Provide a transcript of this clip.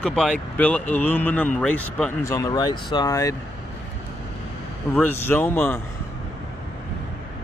Bike billet aluminum race buttons on the right side. Rizoma.